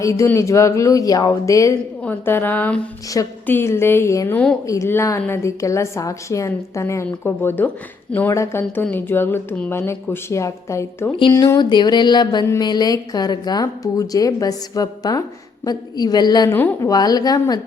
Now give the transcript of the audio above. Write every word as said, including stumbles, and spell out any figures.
ಇದು ನಿಜವಾಗ್ಲೂ ಯಾವುದೇ ಒಂಥರ ಶಕ್ತಿ ಇಲ್ಲದೆ ಏನೂ ಇಲ್ಲ ಅನ್ನೋದಕ್ಕೆಲ್ಲ ಸಾಕ್ಷಿ ಅಂತಾನೆ ಅನ್ಕೋಬೋದು. ನೋಡೋಕ್ಕಂತೂ ನಿಜವಾಗ್ಲೂ ತುಂಬಾ ಖುಷಿ ಆಗ್ತಾಯಿತ್ತು. ಇನ್ನು ದೇವರೆಲ್ಲ ಬಂದಮೇಲೆ ಕರ್ಗ ಪೂಜೆ, ಬಸವಪ್ಪ ಮತ್ತು ಇವೆಲ್ಲನೂ ವಾಲ್ಗ ಮತ್ತು.